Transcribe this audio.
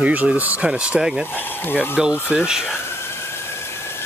Usually this is kind of stagnant. I got goldfish.